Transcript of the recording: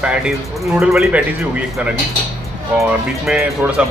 Patties, noodle वाली patties ही होगी एक तरह की, और बीच में थोड़ा सा।